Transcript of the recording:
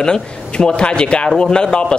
ហ្នឹងឈ្មោះថាជាការរស់នៅដ៏ប្រ